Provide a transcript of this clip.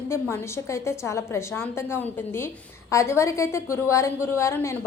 మనిషికైతే చాలా ప్రశాంతంగా ఉంటుంది. అది వరకైతే గురువారం గురువారం నేను.